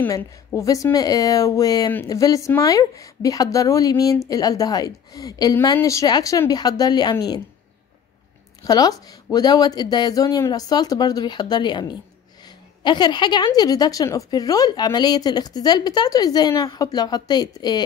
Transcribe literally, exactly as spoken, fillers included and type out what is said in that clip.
وفيسم آه وفيلسماير بيحضروا لي مين؟ ال aldehyde. ال Mannich reaction بيحضر لي امين، خلاص. ودوت ال diazonium salt برضو بيحضر لي امين. آخر حاجة عندي ال reduction of pyrrole، عملية الاختزال بتاعته إزاي. أنا أحط لو حطيت.